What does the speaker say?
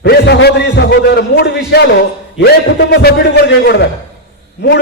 ప్రియ సహోదరి సహోదరు, మూడు విషయాలు ఏ కుటుంబ సభ్యుడు కూడా చేయకూడదు. మూడు.